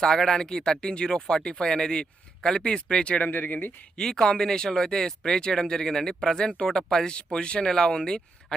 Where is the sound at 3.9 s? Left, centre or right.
Centre.